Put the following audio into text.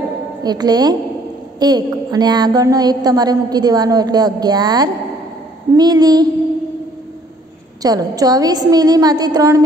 એટલે 1 અને આગળનો 1 તમારે મૂકી દેવાનો, એટલે 11 મિલી. ચલો, 24 મિલીમાંથી 3.